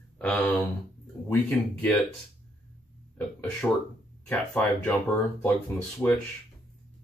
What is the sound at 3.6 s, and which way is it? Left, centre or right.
Speech, centre.